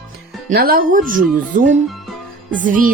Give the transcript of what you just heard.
Налагоджую Zoom.